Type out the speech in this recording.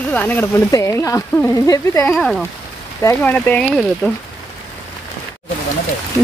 സാധനം കിടപ്പുണ്ട്, തേങ്ങ. ജെപ്പി തേങ്ങ വേണോ? തേങ്ങ വേണോ? തേങ്ങ എടുത്തു.